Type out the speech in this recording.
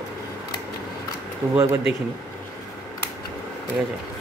তবুও একবার দেখিনি, ঠিক আছে।